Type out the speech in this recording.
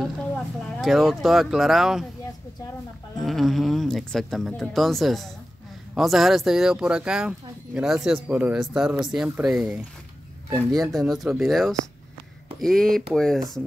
Todo aclarado. Quedó todo aclarado. Ya escucharon la palabra. Exactamente. Entonces, vamos a dejar este video por acá. Gracias por estar siempre pendiente de nuestros videos. Y pues.